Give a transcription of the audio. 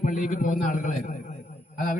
പള്ളിക്ക് പോകുന്ന ആളുകളായിരുന്നു. അത്.